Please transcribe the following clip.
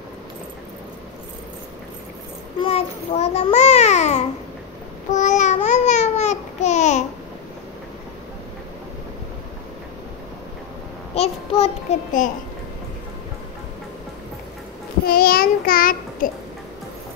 போலாமா? போலாமா? நாமக்கு ட்ரெஸ் போட்டுக்கிட்டு சரியான காற்று.